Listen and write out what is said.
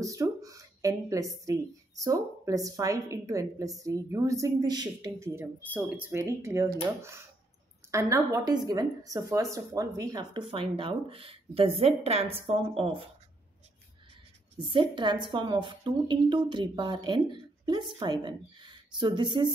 To n plus 3. So plus 5 into n plus 3 using the shifting theorem. So it's very clear here. And now what is given? So first of all, we have to find out the Z transform of 2 into 3 power n plus 5n. So this is